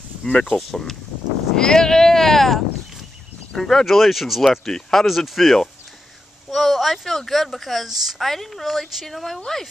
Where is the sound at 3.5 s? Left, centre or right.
Centre.